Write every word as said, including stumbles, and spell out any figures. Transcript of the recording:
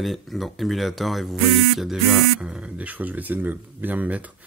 Allez dans Emulator et vous voyez qu'il y a déjà euh, des choses. Je vais essayer de me bien me mettre.